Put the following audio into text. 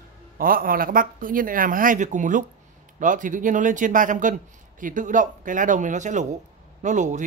Đó, hoặc là các bác tự nhiên lại làm hai việc cùng một lúc. Đó thì tự nhiên nó lên trên 300 cân thì tự động cái lá đồng này nó sẽ lổ. Nó lổ thì.